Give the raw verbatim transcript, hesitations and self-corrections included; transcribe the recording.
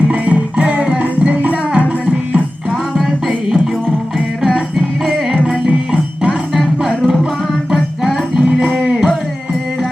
காவல் செய்தால் வள்ளி, காவல் செய்யும் நேரத்திலே வள்ளி, கந்தன் வருவான் பக்கத்திலே.